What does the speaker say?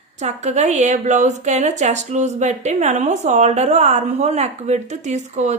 చక్కగా ఏ బ్లౌజ్కైనా chest loose బట్టి మనము shoulder, arm hole, neck width తీసుకోవచ్చు.